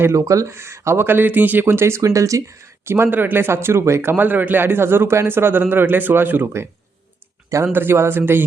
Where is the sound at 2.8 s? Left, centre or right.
Right.